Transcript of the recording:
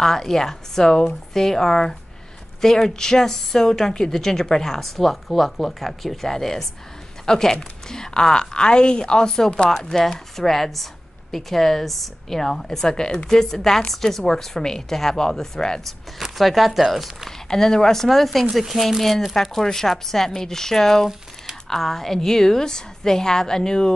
Yeah, so they are just so darn cute. The gingerbread house. Look, look, look how cute that is. Okay, I also bought the threads because, you know, it's like that's just works for me to have all the threads. So I got those. And then there were some other things that came in the Fat Quarter Shop sent me to show and use. They have a new